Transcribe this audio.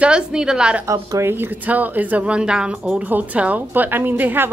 Does need a lot of upgrade. You could tell it's a rundown old hotel, but I mean, they have